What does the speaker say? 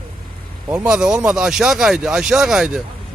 Olmadı olmadı, aşağı kaydı, aşağı kaydı.